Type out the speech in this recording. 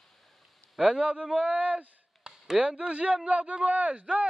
Un noir de Moëche et un deuxième noir de Moëche. Deux.